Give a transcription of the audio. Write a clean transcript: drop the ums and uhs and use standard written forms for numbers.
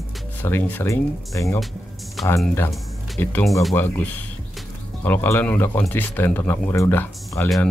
Sering-sering tengok kandang itu nggak bagus. Kalau kalian udah konsisten ternak murai, udah kalian.